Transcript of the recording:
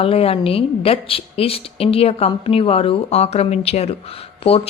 ఆలయాన్ని Dutch east India company వారు ఆక్రమించారు.